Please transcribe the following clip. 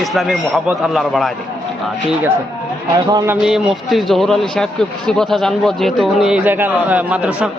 ইসলামের মহব্বত আল্লাহর বাড়ায় দেয়। ঠিক আছে। এখন আমি মুফতি জহুর আলী সাহেবকে কিছু কথা জানবো, যেহেতু উনি এই জায়গার মাদ্রাসার।